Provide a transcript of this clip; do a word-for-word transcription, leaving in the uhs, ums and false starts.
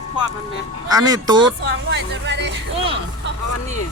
พ่อมันไหม อันนี้ตูด สองร้อยจนว่าได้ เอาอันนี้